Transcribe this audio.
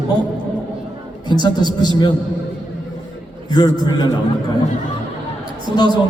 괜찮다 싶으시면 6월 9일 날 나오니까요. 쏟아져.